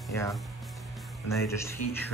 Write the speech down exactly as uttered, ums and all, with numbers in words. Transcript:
Yeah. And they just heat